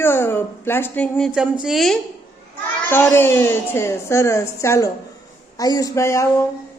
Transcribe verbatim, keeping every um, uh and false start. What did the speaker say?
પ્લાસ્ટિકની ચમચી તરે છે. સરસ. ચાલો આયુષભાઈ, આવો.